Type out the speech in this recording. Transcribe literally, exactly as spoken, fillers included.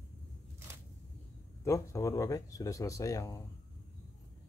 Tuh sahabat Babe, sudah selesai yang.